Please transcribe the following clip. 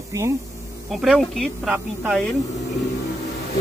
Pino. Comprei um kit para pintar ele.